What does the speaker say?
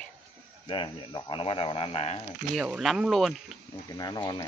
Đây, nhện đỏ nó bắt đầu nó lá. Nhiều lắm luôn. Cái lá non này.